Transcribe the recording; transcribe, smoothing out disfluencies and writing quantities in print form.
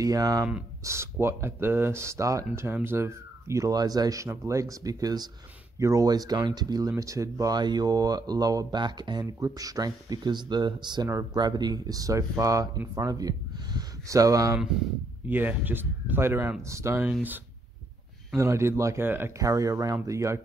The squat at the start in terms of utilization of legs, because you're always going to be limited by your lower back and grip strength because the center of gravity is so far in front of you. So yeah, just played around with the stones, and then I did like a carry around the yoke.